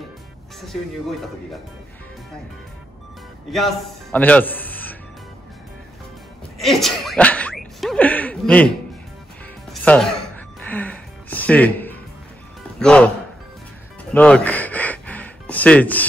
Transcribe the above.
久しぶりに動いた時があって痛いんで。いきます。お願いします。 1、 2、3、4、5、6、7。